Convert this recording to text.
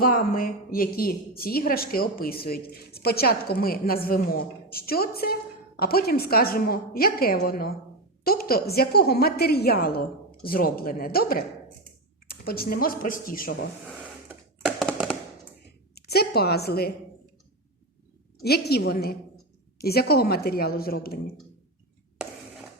Словами, які ці іграшки описують. Спочатку ми назвемо, що це, а потім скажемо, яке воно. Тобто, з якого матеріалу зроблене. Добре? Почнемо з простішого. Це пазли. Які вони? З якого матеріалу зроблені?